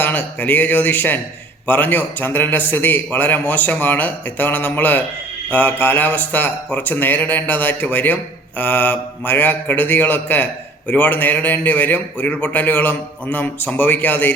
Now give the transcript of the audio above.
കലിയുഗ ജ്യോതിഷൻ പറഞ്ഞു, ചന്ദ്രന്റെ സ്ഥിതി വളരെ മോശമാണ്. ഇത്തവണ നമ്മൾ കാലാവസ്ഥ കുറച്ച് നേരിടേണ്ടതായിട്ട് വരും. മഴ കെടുതികളൊക്കെ ഒരുപാട് നേരിടേണ്ടി വരും. ഉരുൾപൊട്ടലുകളും ഒന്നും സംഭവിക്കാതെ.